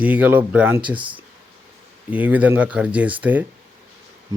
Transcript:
తీగలో branches ఏ విధంగా cut చేస్తే.